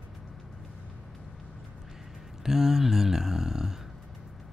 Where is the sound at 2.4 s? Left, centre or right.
Centre.